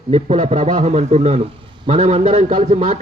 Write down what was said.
నిప్పుల ప్రవాహం అంటున్నాను. మనం అందరం కలిసి.